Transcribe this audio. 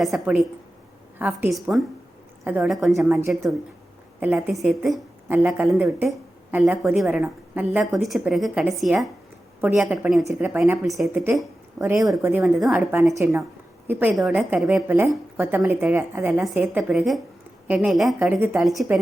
ரசப்பொடி 1/2 டீஸ்பூன், அதோட கொஞ்சம் மஞ்சள் தூள் எல்லாத்தையும் சேர்த்து நல்லா கலந்து விட்டு நல்லா கொதி வரணும். நல்லா கொதித்த பிறகு கடைசியாக பொடியாக கட் பண்ணி வச்சுருக்கிற பைனாப்பிள் சேர்த்துட்டு ஒரே ஒரு கொதி வந்ததும் அடுப்பு அணைச்சிடணும். இப்போ இதோட கருவேப்பிலை, கொத்தமல்லி தழை அதெல்லாம் சேர்த்த பிறகு எண்ணெயில் கடுகு தாளித்து.